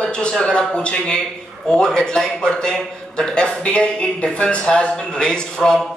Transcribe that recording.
बच्चों से अगर आप पूछेंगे, ओवर हेडलाइन पढ़ते हैं that FDI in defence has been raised from